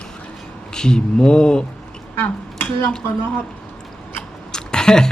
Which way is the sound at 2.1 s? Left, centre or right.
Left.